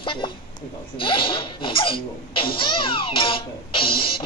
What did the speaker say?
作，会导致那个脑部的肌肉无法恢复那个。